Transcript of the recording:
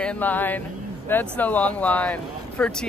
In line. That's the long line for T.